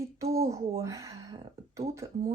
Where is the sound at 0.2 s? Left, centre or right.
Centre.